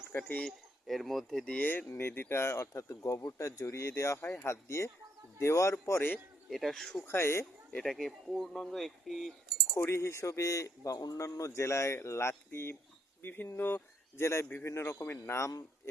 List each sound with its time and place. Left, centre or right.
0.1 s speech: left
0.4 s speech: centre
1.5 s speech: left
6.5 s speech: centre
7.0 s speech: left
7.9 s speech: centre
9.9 s speech: left
11.2 s speech: left